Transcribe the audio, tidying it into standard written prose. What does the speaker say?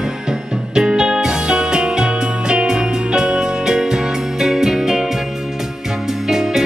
(no speech)